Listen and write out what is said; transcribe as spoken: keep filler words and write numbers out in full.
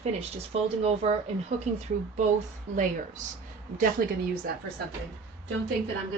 Finished, just folding over and hooking through both layers. I'm definitely gonna use that for something. Don't think that I'm gonna